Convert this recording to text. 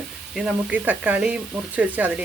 ഇനി നമുക്ക് ഈ തക്കാളി മുറിച്ച് വെച്ച് അതിലേക്ക്.